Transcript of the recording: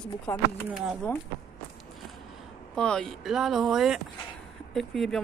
Sbucando di nuovo. Poi l'aloe, e qui abbiamo.